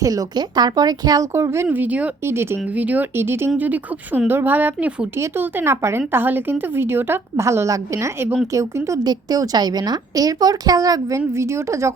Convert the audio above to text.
লোকে। তারপরে খেয়াল করবেন video editing. Video editing যদি খুব সুন্দরভাবে আপনি ফুটিয়ে তুলতে না পারেন, তাহলে কিন্তু ভিডিওটা ভালো লাগবে না এবং কেউ কিন্তু দেখতেও চাইবে না। এরপর খেয়াল রাখবেন ভিডিওটা যখন